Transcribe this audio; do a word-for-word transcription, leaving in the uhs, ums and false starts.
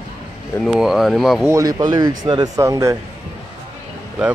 You know, and him have a whole heap of lyrics in the song there. Like